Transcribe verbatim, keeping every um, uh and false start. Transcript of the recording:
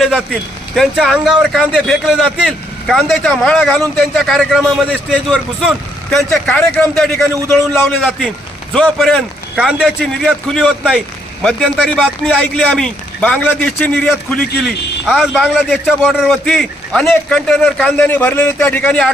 जातील, त्यांच्या अंगावर कांदे फेकले जातील, कांद्याच्या माळा घालून त्यांच्या कार्यक्रमामध्ये स्टेजवर घुसून त्यांचे कार्यक्रम त्या ठिकाणी उधळून लावले जातील. जोपर्यंत कांद्याची निर्यात खुली होत नाही. मध्यंतरी बातमी ऐकली आम्ही, बांगलादेशची निर्यात खुली केली. आज बांगलादेशच्या बॉर्डरवरती अनेक कंटेनर कांद्याने भरलेले त्या ठिकाणी.